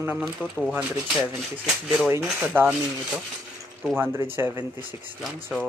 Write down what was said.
Naman to, 276. Biruin nyo sa daming ito, 276 lang. So,